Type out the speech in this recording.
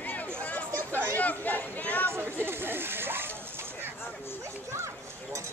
Sorry.